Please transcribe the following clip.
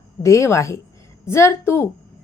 देव आहे. जर तू